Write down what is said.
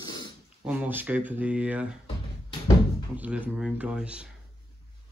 One more scope of the living room, guys.